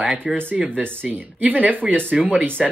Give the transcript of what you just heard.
accuracy of this scene. Even if we assume what he said